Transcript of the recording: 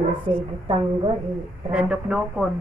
Sa ibutang go i Dandokdokon.